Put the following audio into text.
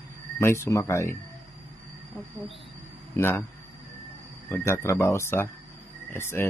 May sumakay Tapos? Na magtatrabaho sa SM.